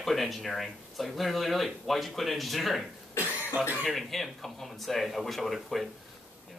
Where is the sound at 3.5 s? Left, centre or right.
Right.